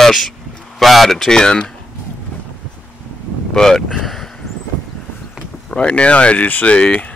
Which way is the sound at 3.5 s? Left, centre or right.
Centre.